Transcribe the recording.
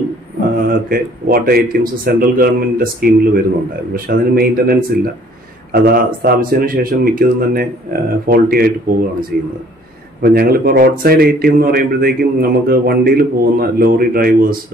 ഒക്കെ water ATMs central ഗവൺമെൻറ്റിൻ്റെ സ്കീമിൽ വരുന്നുണ്ടായിരുന്നു. പക്ഷെ അതിന് മെയിന്റനൻസ് ഇല്ല. അത് സ്ഥാപിച്ചതിന് ശേഷം മിക്കതും തന്നെ ഫോൾട്ടി ആയിട്ട് പോവുകയാണ് ചെയ്യുന്നത്. അപ്പം ഞങ്ങളിപ്പോൾ road side ATM എന്ന് പറയുമ്പോഴത്തേക്കും നമുക്ക് വണ്ടിയിൽ പോകുന്ന ലോറി ഡ്രൈവേഴ്സ്.